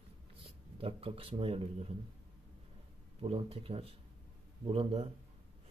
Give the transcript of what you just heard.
Dakika kısmına ayarlıyoruz efendim. Buradan tekrar. Buradan da.